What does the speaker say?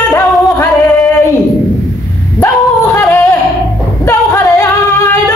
Daw xare yi, daw xare, daw xare yaay.